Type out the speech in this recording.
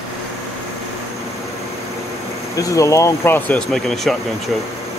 This is a long process making a shotgun choke.